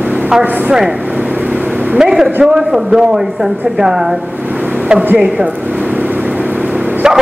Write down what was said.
Our strength. Make a joyful noise unto God of Jacob. Stop.